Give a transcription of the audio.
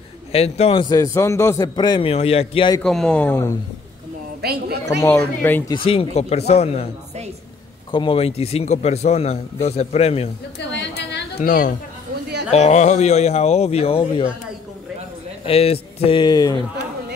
Entonces, son 12 premios y aquí hay como 20. Como 25 personas. 6. Como 25 personas, 12 premios. Los que vayan ganando. No. Obvio, hija, obvio, obvio.